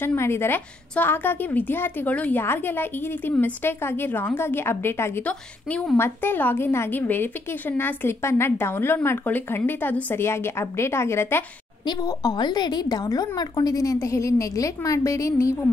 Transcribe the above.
ಮಾಡಿದ್ದಾರೆ. ಸೊ ಹಾಗಾಗಿ ವಿದ್ಯಾರ್ಥಿಗಳು ಯಾರಿಗೆಲ್ಲ ಈ ರೀತಿ ಮಿಸ್ಟೇಕ್ ಆಗಿ ರಾಂಗ್ ಆಗಿ ಅಪ್ಡೇಟ್ ಆಗಿತ್ತು, ನೀವು ಮತ್ತೆ ಲಾಗಿನ್ ಆಗಿ ವೆರಿಫಿಕೇಷನ್ನ ಸ್ಲಿಪ್ಪನ್ನು ಡೌನ್ಲೋಡ್ ಮಾಡ್ಕೊಳ್ಳಿ. ಖಂಡಿತ ಅದು ಸರಿಯಾಗಿ ಅಪ್ಡೇಟ್ ಆಗಿರುತ್ತೆ. ನೀವು ಆಲ್ರೆಡಿ ಡೌನ್ಲೋಡ್ ಮಾಡ್ಕೊಂಡಿದ್ದೀನಿ ಅಂತ ಹೇಳಿ ನೆಗ್ಲೆಕ್ಟ್ ಮಾಡಬೇಡಿ. ನೀವು.